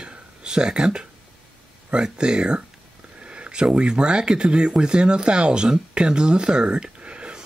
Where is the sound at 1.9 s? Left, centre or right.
Right.